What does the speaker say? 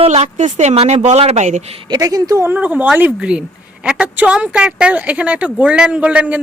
লাগতেছে মানে বলার বাইরে। এটা কিন্তু অন্যরকম অলিভ গ্রিন, একটা চমকা, একটা এখানে একটা গোল্ডেন গোল্ডেন।